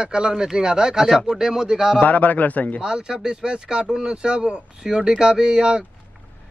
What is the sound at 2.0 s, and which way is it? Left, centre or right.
Speech, left.